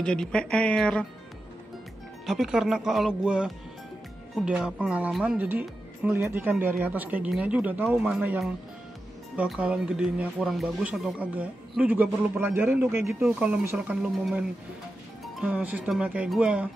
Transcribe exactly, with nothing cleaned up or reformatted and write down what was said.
Jadi P R. Tapi karena kalau gue udah pengalaman, jadi ngelihat ikan dari atas kayak gini aja udah tahu mana yang bakalan gedenya kurang bagus atau kagak. Lu juga perlu pelajarin tuh kayak gitu kalau misalkan lu mau main uh, sistemnya kayak gue.